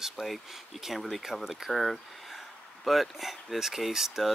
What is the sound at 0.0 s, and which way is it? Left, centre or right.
Speech, centre.